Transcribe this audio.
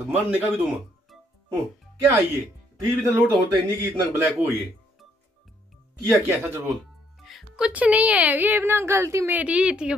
मरने का भी तुम क्या ये फिर भी इतना लोट होता है नहीं कि इतना ब्लैक हो ये किया क्या सच बोल। कुछ नहीं है, ये ना गलती मेरी ही थी।